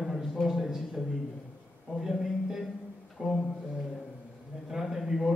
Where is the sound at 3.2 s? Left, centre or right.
Right.